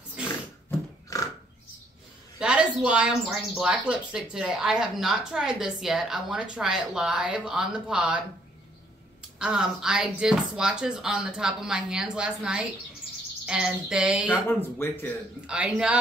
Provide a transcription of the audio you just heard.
That is why I'm wearing black lipstick today. I have not tried this yet. I want to try it live on the pod. I did swatches on the top of my hands last night, and they... That one's wicked. I know.